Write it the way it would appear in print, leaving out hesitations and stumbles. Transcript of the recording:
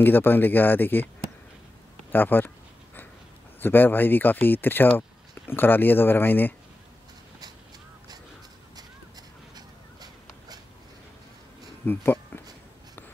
पतंग लेके आया। देखिए जाफर, जुबैर भाई भी काफ़ी तिरछा करा लिया जुबैर भाई ने।